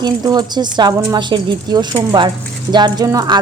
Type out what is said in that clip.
কিন্তু হচ্ছে শ্রাবণ মাসের দ্বিতীয় সোমবার, যার জন্য।